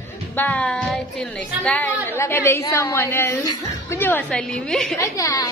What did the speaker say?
Bye till next time. I love you Yeah, there is someone else. Kuja wasalimie.